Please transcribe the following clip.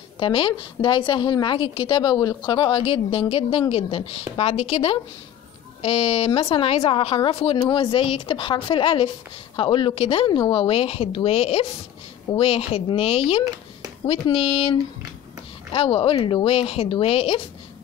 تمام، ده هيسهل معاك الكتابة والقراءة جدا جدا جدا. بعد كده مثلا عايزة أعرفه ان هو إزاي يكتب حرف الألف، هقول له كده ان هو واحد واقف، واحد نايم، واتنين، أو أقول له واحد واقف.